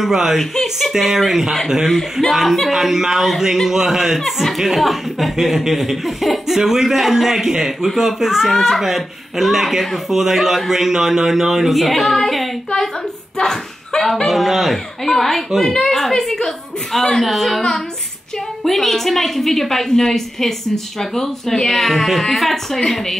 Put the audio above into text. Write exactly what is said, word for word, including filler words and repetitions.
A row, staring at them and, and mouthing words. So we better leg it. We've got to put Sienna to bed and leg it before they like ring nine nine nine or Yeah, something. Guys, okay. guys, I'm stuck. Oh, Oh no. Are you right? Oh. My nose Oh. piercing got Oh, no. to Mum's jumper. We need to make a video about nose piercing struggles, don't Yeah. we? We've had so many.